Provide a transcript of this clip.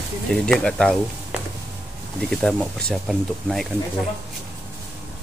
Jadi dia nggak tahu. Jadi kita mau persiapan untuk menaikkan kue.